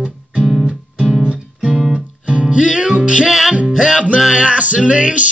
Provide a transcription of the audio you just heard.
You can't have my isolation.